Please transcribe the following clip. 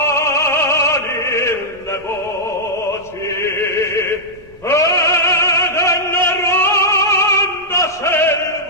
Le voci e della ronda selva.